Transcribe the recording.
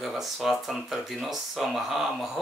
స్వాతంత్ర దినోత్సవ.